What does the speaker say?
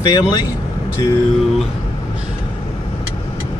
Family to